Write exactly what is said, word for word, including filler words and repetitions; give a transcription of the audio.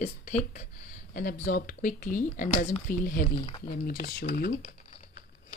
Is thick and absorbed quickly and doesn't feel heavy. Let me just show you.